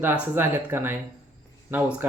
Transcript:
असं झाल्यात का नाही नावच.